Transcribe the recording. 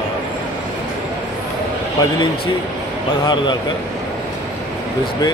10 నుంచి 16 దాకా బ్రిస్బేన్.